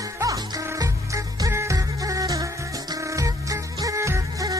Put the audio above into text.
(no speech)